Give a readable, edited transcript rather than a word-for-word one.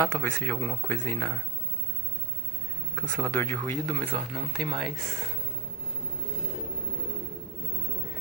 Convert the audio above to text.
Talvez seja alguma coisa aí na cancelador de ruído, mas ó, não tem mais.